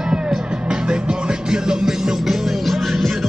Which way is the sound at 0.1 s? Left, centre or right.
Right.